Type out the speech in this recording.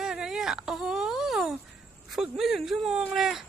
กนะเนี่ย โอ้โห ฝึกไม่ถึงชั่วโมงเลย